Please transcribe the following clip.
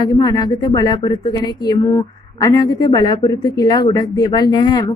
වගේම අනාගත බලාපොරොත්තු ගැන කියමු. අනාගත බලාපොරොත්තු කියලා ගොඩක් දේවල් නැහැ.